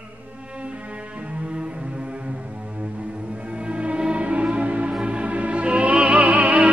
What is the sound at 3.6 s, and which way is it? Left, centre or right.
Music, right.